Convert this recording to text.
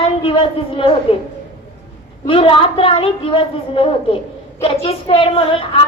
दिवस झिजले होते. मी रात्र आणि दिवस झिजले होते. त्याचीच फेड म्हणून.